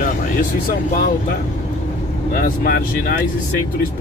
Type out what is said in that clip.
Isso em São Paulo, tá? Nas marginais e centro.